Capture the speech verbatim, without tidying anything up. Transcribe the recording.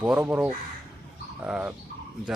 বড় বড়।